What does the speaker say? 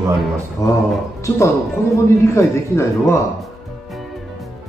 があります。ああ、ちょっと子供に理解できないのは。